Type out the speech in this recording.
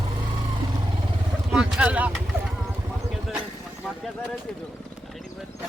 मक्याचा रस येतो.